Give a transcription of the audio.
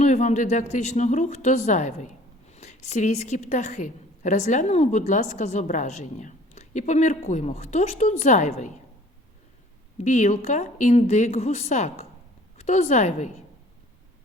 Пропоную вам дидактичну гру «Хто зайвий?». Свійські птахи. Розглянемо, будь ласка, зображення. І поміркуємо, хто ж тут зайвий? Білка, індик, гусак. Хто зайвий?